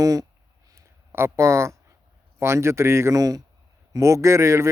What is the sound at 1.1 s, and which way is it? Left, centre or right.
Speech, right.